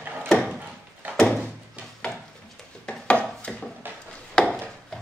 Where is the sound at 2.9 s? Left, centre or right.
Centre.